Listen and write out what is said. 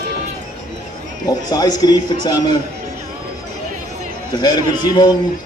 Platz 1 greifen zusammen. Der Herger Simon.